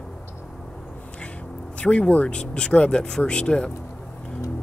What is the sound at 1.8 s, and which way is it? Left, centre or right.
Speech, left.